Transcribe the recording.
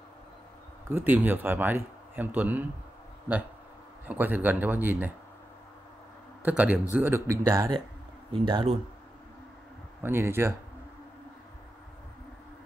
Cứ tìm hiểu thoải mái đi. Em Tuấn đây, em quay thật gần cho bác nhìn này. Tất cả điểm giữa được đính đá đấy, đính đá luôn. Bác nhìn thấy chưa?